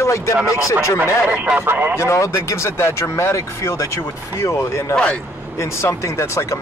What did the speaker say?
Like that makes it dramatic, you know, that gives it that dramatic feel that you would feel in something that's like a